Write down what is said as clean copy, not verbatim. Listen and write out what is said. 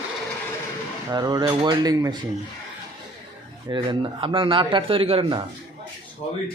আর ওটা welding machine. এটা দেন, আপনারা নাট টাট তৈরি করেন না? সবই।